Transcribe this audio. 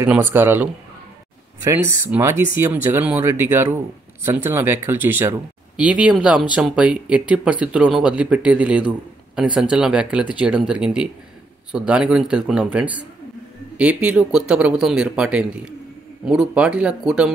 నమస్కారాలు ఫ్రెండ్స్. మాజీ సీఎం జగన్మోహన్ రెడ్డి గారు సంచలన వ్యాఖ్యలు చేశారు. ఈవీఎంల అంశంపై ఎట్టి పరిస్థితుల్లోనూ వదిలిపెట్టేది లేదు అని సంచలన వ్యాఖ్యలు అయితే చేయడం జరిగింది. సో దాని గురించి తెలుసుకుందాం ఫ్రెండ్స్. ఏపీలో కొత్త ప్రభుత్వం ఏర్పాటైంది. మూడు పార్టీల కూటమి.